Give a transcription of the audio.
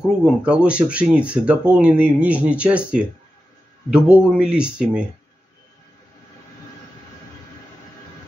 Кругом колосья пшеницы, дополненные в нижней части дубовыми листьями.